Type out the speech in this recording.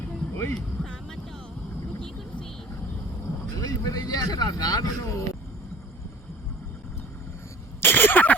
เฮ้ย สามมาจ่อเมื่อกี้ขึ้นสี่ เฮ้ย ไม่ได้แย่ขนาดนั้นโอ้โห